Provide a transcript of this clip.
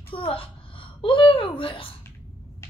Woo!